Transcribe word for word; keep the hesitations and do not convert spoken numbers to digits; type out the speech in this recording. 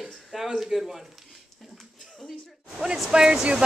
That was a good one. What inspires you about